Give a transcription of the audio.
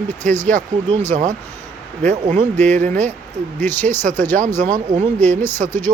Bir tezgah kurduğum zaman ve onun değerini bir şey satacağım zaman onun değerini satıcı.